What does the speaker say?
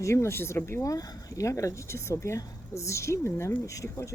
Zimno się zrobiło. Jak radzicie sobie z zimnem, jeśli chodzi